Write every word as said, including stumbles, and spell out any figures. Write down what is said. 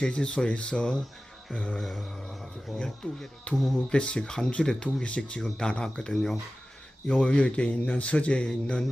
제지소에서 어, 두 개씩, 한 줄에 두 개씩 지금 다 놨거든요. 요 여기에 있는 서재에 있는.